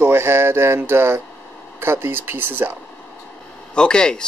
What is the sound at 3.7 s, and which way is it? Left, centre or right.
Speech, centre.